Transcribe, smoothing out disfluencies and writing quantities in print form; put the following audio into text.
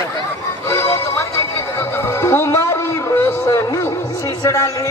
कुमारी रोशनी. शिसडाली.